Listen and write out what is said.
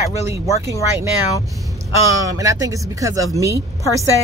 Really working right now. And I think it's because of me per se.